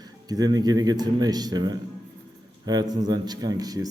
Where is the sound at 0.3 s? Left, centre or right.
Centre.